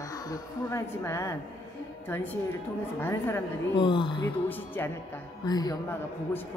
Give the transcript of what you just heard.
그리고 코로나지만 전시회를 통해서 많은 사람들이 그래도 오시지 않을까. 우리 엄마가 보고 싶어.